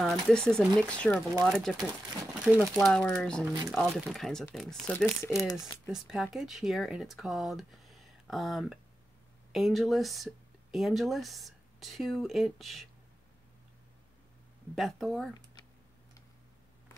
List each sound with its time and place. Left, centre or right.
0.0 s speech: centre
5.6 s speech: centre
14.8 s speech: centre